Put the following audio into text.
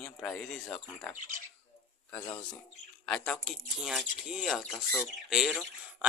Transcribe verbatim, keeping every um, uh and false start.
Pra eles, ó, como tá o casalzinho. Aí tá o Kikinho aqui, ó, tá solteiro.